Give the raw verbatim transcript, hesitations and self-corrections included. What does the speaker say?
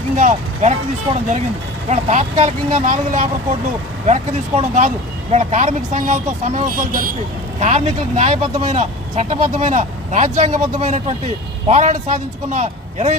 వెనక్కి తీసుకోవడం జరిగింది. వీళ్ళ తాత్కాలికంగా నాలుగు లేబర్ కోడ్లు వెనక్కి తీసుకోవడం కాదు, వీళ్ళ కార్మిక సంఘాలతో సమావేశాలు జరిపి కార్మికులకు న్యాయబద్ధమైన, చట్టబద్ధమైన, రాజ్యాంగబద్ధమైనటువంటి పోరాడి సాధించుకున్న ఇరవై.